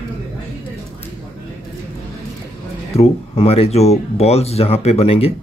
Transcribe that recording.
Through हमारे जो balls जहाँ पे बनेंगे।